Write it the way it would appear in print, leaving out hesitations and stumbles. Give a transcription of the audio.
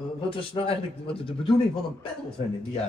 Wat is nou eigenlijk de bedoeling van een panel zijn in de jaren?